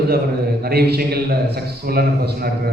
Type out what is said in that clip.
அவர் நிறைய விஷயங்களில் சக்ஸஸ்ஃபுல்லான பர்சனாக இருக்கிறார்.